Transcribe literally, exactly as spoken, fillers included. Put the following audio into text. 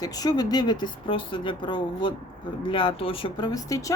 Якщо ви дивитесь просто для, для того, щоб провести час,